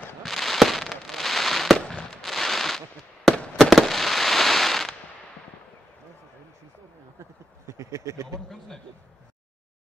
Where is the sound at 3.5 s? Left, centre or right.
Centre.